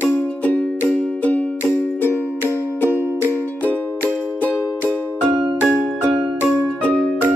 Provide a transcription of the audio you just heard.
(no speech)